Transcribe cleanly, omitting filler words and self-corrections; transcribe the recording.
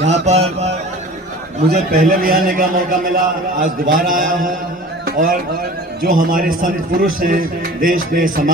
यहाँ पर मुझे पहले भी आने का मौका मिला, आज दोबारा आया हूँ। और जो हमारे संत पुरुष हैं देश में, समाज।